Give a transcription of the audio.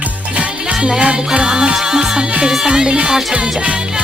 Şimdi eğer bu karavandan çıkmazsam Feris Hanım beni parçalayacak.